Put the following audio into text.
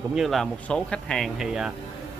Cũng như là một số khách hàng thì.